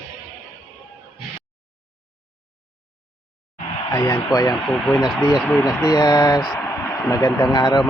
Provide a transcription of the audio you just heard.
Ayan po, ayan po. Buenos dias, buenos dias. Magandang araw.